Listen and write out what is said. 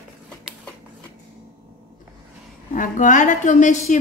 Agora que eu mexi